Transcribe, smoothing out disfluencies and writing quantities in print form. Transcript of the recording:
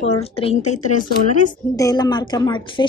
Por $33 de la marca Mark Fisher.